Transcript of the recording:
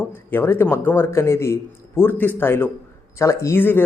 ఎవరైతే మగ్గం వర్క్ అనేది పూర్తి స్థాయిలో చాలా ఈజీ.